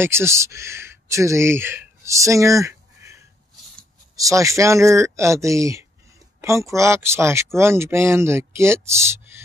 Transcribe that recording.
Takes us to the singer slash founder of the punk rock slash grunge band, the Gits.